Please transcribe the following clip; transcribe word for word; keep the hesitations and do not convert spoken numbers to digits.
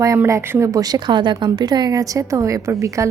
আমরা একসঙ্গে বসে খাওয়া দাওয়া কমপ্লিট হয়ে গেছে। তো এরপর বিকাল।